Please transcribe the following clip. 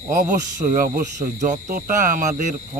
অবশ্যই অবশ্যই, যতটা আমাদের।